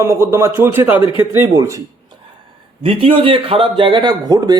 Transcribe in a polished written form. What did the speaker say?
মোকদ্দমা চলছে তাদের ক্ষেত্রেই বলছি। দ্বিতীয় যে খারাপ জায়গাটা ঘটবে।